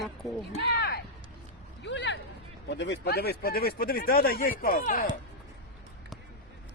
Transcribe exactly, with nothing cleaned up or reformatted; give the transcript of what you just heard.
На кого? Юля! Подивись, подивись, подивись, подивись. Да, да, є пас, да.